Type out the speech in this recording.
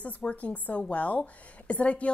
This is working so well is that I feel